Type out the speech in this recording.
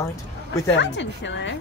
With Pattern killer?